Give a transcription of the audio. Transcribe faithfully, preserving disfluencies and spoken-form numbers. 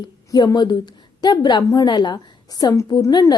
यमदूत त्या ब्राह्मणाला संपूर्ण.